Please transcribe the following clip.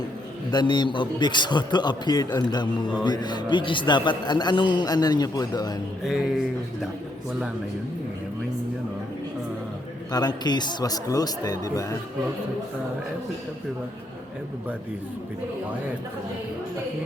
The name of Vic Sotto appeared on the movie. Oh, yun na nga. Which is dapat, anong ano niyo po doon? Eh, dapat wala na yun eh. I mean, Parang case was closed eh, di ba? It is closed at everybody's been quiet already.